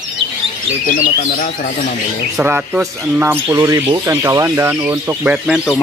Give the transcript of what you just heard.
Lutino mata merah 160. 160.000 kan kawan. Dan untuk Batman tuh.